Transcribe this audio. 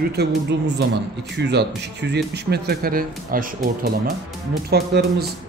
Brüte vurduğumuz zaman 260-270 metrekare ortalama. Mutfaklarımız